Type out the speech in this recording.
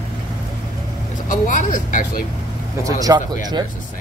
There's a lot of this, actually. It's a chocolate chip.